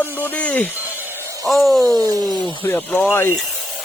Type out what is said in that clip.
ดูดิ โอ้ เรียบร้อย